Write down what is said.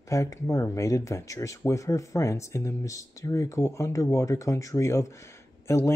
Packed mermaid adventures with her friends in the mystical underwater country of Atlantis.